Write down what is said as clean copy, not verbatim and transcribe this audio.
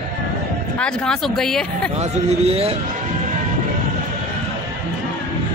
आज घास उग गई है। घास उग गई है।